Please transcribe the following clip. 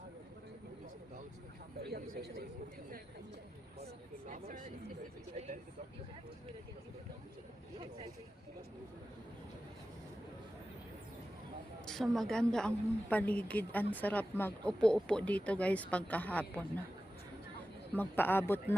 So maganda ang paligid. Ang sarap mag-upo-upo dito, guys, pagkahapon na. Magpaabot.